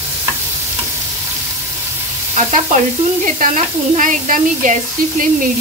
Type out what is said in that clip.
आता पलटून घेताना पुन्हा एकदा मी गॅसची फ्लेम.